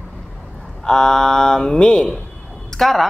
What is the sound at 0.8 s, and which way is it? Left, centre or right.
Speech, centre.